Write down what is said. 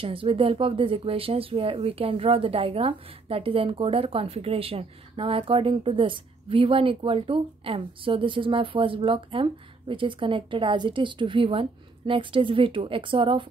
With the help of these equations, we can draw the diagram, that is encoder configuration. Now according to this, V1 equal to M. So this is my first block M, which is connected as it is to V1. Next is V2, XOR of